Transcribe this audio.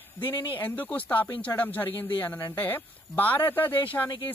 దీనిని ఎందుకు స్థాపించడం జరిగింది అని అంటే భారతదేశానికి